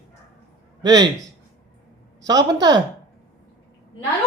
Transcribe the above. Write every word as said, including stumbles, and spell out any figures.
Babes! Saan ka punta? Nalo.